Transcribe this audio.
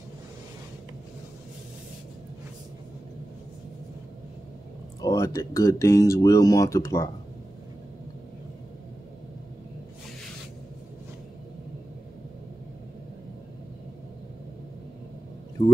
All the good things will multiply.